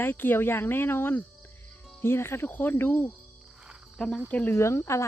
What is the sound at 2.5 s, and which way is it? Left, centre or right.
Speech, left.